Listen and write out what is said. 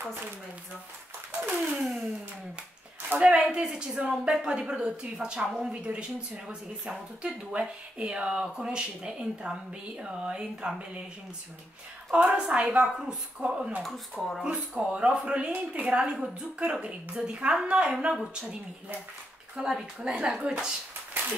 Cosa in mezzo. Ovviamente se ci sono un bel po' di prodotti vi facciamo un video recensione così che siamo tutte e due e conoscete entrambe le recensioni. Oro Saiwa Cruscoro, no, Cruscoro. Cruscoro, frollini integrali con zucchero grezzo di canna e una goccia di miele. Piccola piccola è la goccia.